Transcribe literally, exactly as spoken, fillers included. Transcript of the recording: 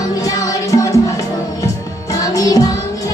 বাংলার কথা কই, আমি বাংলা।